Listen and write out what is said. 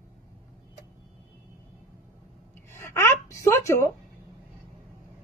आप सोचो।